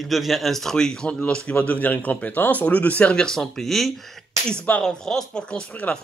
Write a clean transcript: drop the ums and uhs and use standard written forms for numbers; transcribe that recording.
Il devient instruit, lorsqu'il va devenir une compétence, au lieu de servir son pays, il se barre en France pour construire la France.